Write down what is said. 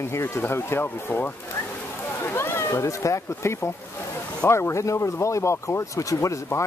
Here to the hotel before, but it's packed with people. All right, we're heading over to the volleyball courts, which is, what is it, behind?